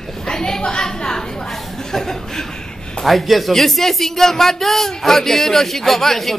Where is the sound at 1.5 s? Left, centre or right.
Centre.